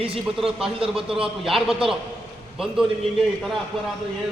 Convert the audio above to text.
DC ಬರ್ತಾರೋ, ತಹಸೀಲ್ದಾರ್ ಬರ್ತಾರೋ ಅಥವಾ ಯಾರು ಬರ್ತಾರೋ, ಬಂದು ನಿಮ್ಗೆ ಹಿಂಗೆ ಈ ಥರ ಅಪರಾಧ ಏನು.